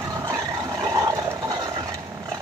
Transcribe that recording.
(no speech)